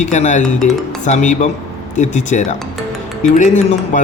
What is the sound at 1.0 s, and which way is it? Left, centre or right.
Speech, left.